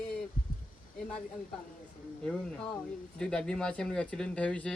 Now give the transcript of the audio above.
એ મારી અમે પાલી છે. એવું ને? હા, એવું છે. જે દાદીમાં છે એમનું એક્સિડન્ટ થયું છે.